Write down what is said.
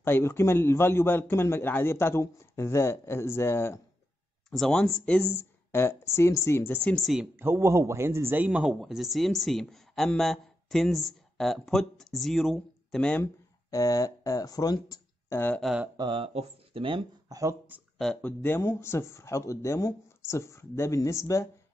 طيب القيمة ال value بقى، القيمة العادية بتاعته the ones is same same، the same same، هو هو هينزل زي ما هو، the same same. اما tens put zero، تمام، front of، تمام، هحط قدامه صفر، هحط قدامه صفر. ده بالنسبة.